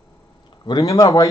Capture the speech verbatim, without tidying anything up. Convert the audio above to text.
Времена